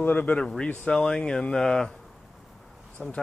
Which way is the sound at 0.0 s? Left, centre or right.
Left.